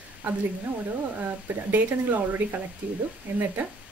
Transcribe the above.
അതിലിങ്ങനെ ഓരോ ഡേറ്റ നിങ്ങൾ ഓൾറെഡി കളക്ട് ചെയ്തു. എന്നിട്ട്